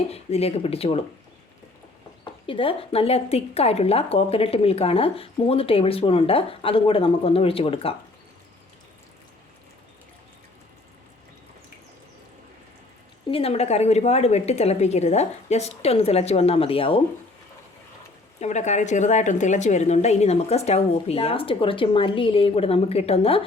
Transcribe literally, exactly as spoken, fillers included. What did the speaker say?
ഇതിലേക്ക് പിടിച്ചോളും. ഇത് നല്ല തിക്കായിട്ടുള്ള കോക്കനട്ട് മിൽക്കാണ്. മൂന്ന് ടേബിൾ സ്പൂൺ ഉണ്ട്. അതും കൂടെ നമുക്കൊന്ന് ഒഴിച്ചു കൊടുക്കാം. ഇനി നമ്മുടെ കറി ഒരുപാട് വെട്ടി തിളപ്പിക്കരുത്, ജസ്റ്റ് ഒന്ന് തിളച്ച് വന്നാൽ മതിയാവും. നമ്മുടെ കറി ചെറുതായിട്ടൊന്ന് തിളച്ച് വരുന്നുണ്ട്. ഇനി നമുക്ക് സ്റ്റൗ ഓഫ് ചെയ്യാം. ലാസ്റ്റ് കുറച്ച് മല്ലിയിലയും കൂടെ നമുക്കിട്ടൊന്ന്